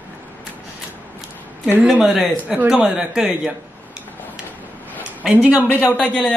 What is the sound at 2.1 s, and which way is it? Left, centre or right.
Speech, centre.